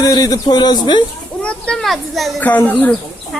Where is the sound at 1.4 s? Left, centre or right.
Centre.